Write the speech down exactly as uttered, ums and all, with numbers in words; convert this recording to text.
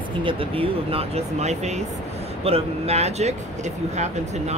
Can get the view of not just my face, but of magic if you happen to not.